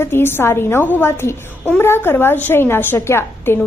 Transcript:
સ્થિતિ સારી ન હોવાથી ઉમરા કરવા જઈ ના શક્યા. તેનું